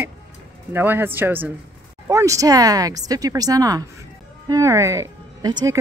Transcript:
Noah has chosen. Orange tags, 50% off. All right, they take